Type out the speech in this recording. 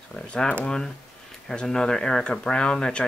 So there's that one. Here's another Erica Brown, which I